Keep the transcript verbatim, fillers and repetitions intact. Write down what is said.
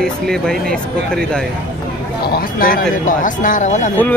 इसलिए भाई ने इसको खरीदा है। हसणार हसणार वाला। फुल।